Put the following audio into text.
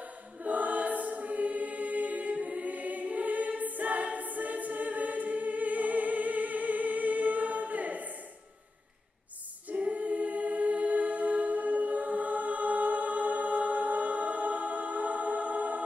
The sweeping insensitivity of this still.